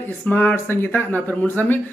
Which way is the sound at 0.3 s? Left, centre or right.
Left.